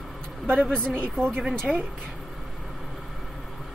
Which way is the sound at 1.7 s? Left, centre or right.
Centre.